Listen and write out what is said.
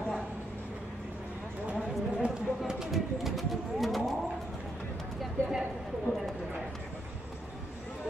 Alors qu'il reste encore quelques concurrents. 4 pour la.